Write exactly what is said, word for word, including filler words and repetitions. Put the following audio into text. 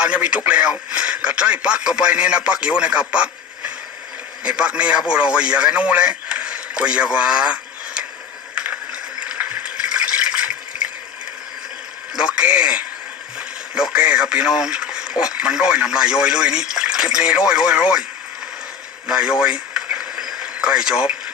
เนี่ยไปทุกแล้วก็ใช้ปักก็ไปนี่นะปักอยู่ในกับปัก นี่ปักนี่ครับพวกเราก็เหยียกันนู่นเลย ก็เหยียกว่า ดอกแก่ ดอกแก่ครับพี่น้องโอ้มันร้อยน้ำลายย้อยเลยนี่คลิปนี้ร้อยร้อยร้อย ลายย้อย ใกล้จบ